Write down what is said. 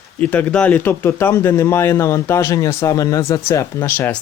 І так далі. Тобто там, де немає навантаження саме на зацеп, на шест.